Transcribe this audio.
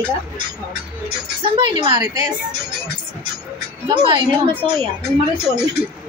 Saan ba ni Marites? Saan ba mo? Hermosoya. Yung Marisol.